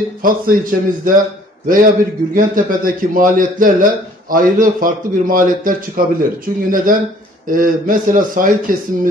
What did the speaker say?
Fatsa ilçemizde veya bir Gürgentepe'deki maliyetlerle ayrı farklı bir maliyetler çıkabilir. Çünkü neden? Mesela sahil kesimimiz.